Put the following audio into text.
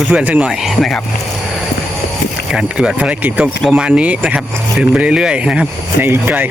พื่อนๆสักหน่อยนะครับ การปฏิบัติภารกิจก็ประมาณนี้นะครับเดินไปเรื่อยๆนะครับในอีกไกล